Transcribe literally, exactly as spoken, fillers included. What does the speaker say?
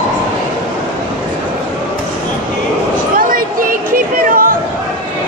Well, keep it up.